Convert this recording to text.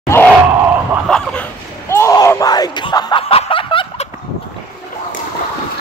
Oh my God!